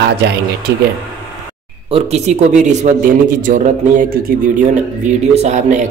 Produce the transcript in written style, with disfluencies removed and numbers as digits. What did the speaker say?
आ जाएंगे, ठीक है। और किसी को भी रिश्वत देने की ज़रूरत नहीं है, क्योंकि वीडियो साहब ने।